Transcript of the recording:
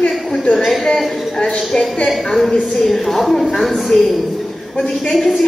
Kulturelle Städte angesehen haben und ansehen. Und ich denke, Sie